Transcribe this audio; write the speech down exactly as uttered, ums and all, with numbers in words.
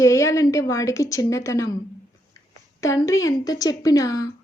చేయాలంటే వాడికి చిన్నతనం. తండ్రి ఎంత చెప్పినా.